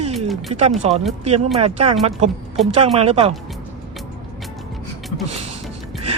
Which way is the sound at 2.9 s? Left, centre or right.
Centre.